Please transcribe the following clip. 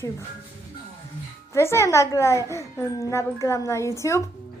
Wiesz, co ja nagram na YouTube?